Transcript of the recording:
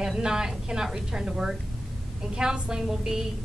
Have not and cannot return to work, and counseling will be